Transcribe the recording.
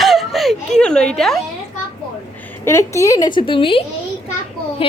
কি হলো এটা? এটা কি এনেছো তুমি? এই কাপড়।